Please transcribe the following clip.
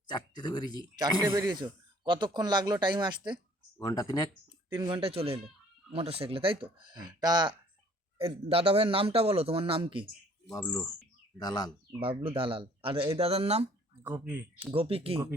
4টেতে বেরিয়েছি। 4টে বেরিয়েছো। কতক্ষণ লাগলো টাইম আসতে? ঘন্টা তিনেক। 3 ঘন্টায় চলে এলে মোটর সাইকেলে, তাই তো? তা দাদা ভাইয়ের নামটা বলো, তোমার নাম কি? বাবলু দালাল। বাবলু দালাল। আর এই দাদার নাম? গোপী। গোপী কি?